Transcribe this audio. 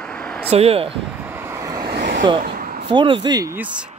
So yeah, but for one of these,